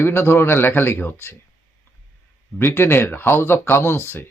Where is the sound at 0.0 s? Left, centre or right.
Left.